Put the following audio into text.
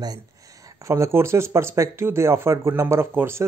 From the courses perspective, they offered good number of courses.